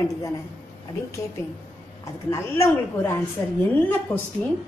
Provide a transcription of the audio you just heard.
வேண்டியதானே அப்படின்னு கேட்பேன். அதுக்கு நல்ல உங்களுக்கு ஒரு ஆன்சர். என்ன கொஸ்டின்?